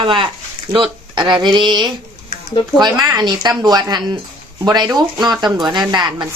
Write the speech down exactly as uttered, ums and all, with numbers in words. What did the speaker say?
ว่ารถอะไรเด้ คอยมาอันนี้ตำรวจหันบ่ได้ดุกเนาะตำรวจในด่านมัน